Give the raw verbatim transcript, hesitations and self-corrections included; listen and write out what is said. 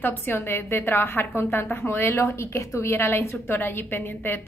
Opción de, de trabajar con tantas modelos y que estuviera la instructora allí pendiente de